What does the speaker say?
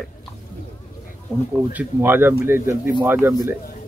उनको उचित मुआवजा मिले, जल्दी मुआवजा मिले।